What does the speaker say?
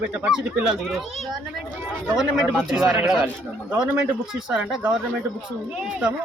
పెట్టిన పరిస్థితి పిల్లలది. ఈరోజు గవర్నమెంట్ బుక్స్ ఇస్తారంట, గవర్నమెంట్ బుక్స్ ఇస్తారంట, గవర్నమెంట్ బుక్స్ ఇస్తాము.